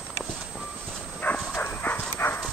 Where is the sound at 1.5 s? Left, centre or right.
Left.